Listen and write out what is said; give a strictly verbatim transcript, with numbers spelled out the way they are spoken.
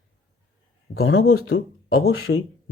ঘনবস্তু অবশ্যই।